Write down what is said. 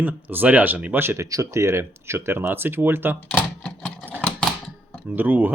Заряджений, бачите, 4, 14 вольта. Друга.